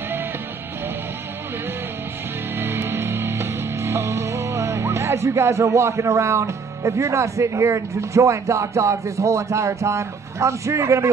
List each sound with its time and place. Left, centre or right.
2.5 s music: right